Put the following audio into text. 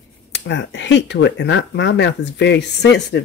heat to it, and my mouth is very sensitive.